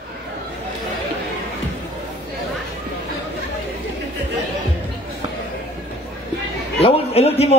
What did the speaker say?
El último.